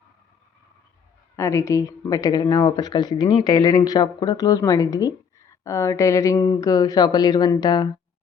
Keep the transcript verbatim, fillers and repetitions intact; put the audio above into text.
ಆ ರೀತಿ ಬಟ್ಟೆಗಳನ್ನು ವಾಪಸ್ ಕಳಿಸಿದ್ದೀನಿ. ಟೈಲರಿಂಗ್ ಶಾಪ್ ಕೂಡ ಕ್ಲೋಸ್ ಮಾಡಿದ್ವಿ. ಟೈಲರಿಂಗ್ ಶಾಪಲ್ಲಿರುವಂಥ.